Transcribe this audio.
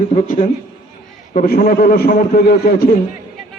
হচ্ছেন, তবে সোনাতলার সমর্থকেরা চাইছেন।